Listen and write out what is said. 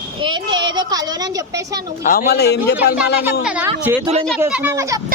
ఏంది ఏదో కలవనని చెప్పేసా నువ్వు. మళ్ళీ ఏం చెప్పాలి మళ్ళా నువ్వు? చేతులు ఎందుకు వేస్తున్నావు?